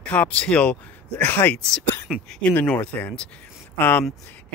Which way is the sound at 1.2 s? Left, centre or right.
Left.